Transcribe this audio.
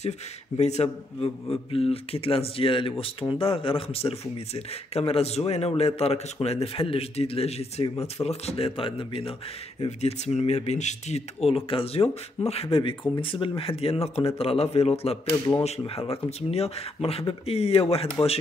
بيتا بال kit lens ديالها اللي هو standard غير 5200. كاميرا زوينة و l'état راه كتكون عندنا فحال جديد، لا جيتي ما تفرقش l'état عندنا بين ديال 800 بين جديد او l'occasion. مرحبا بكم. بالنسبة للمحل ديالنا قنيطره La Villotte la Pierre Blanche، المحل رقم 8. مرحبا باي واحد بغى.